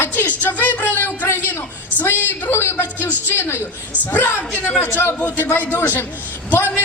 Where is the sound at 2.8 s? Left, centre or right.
Left.